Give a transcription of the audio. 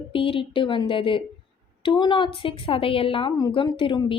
பீறிட்டு வந்தது. 206 அதையெல்லாம் முகம் திரும்பி.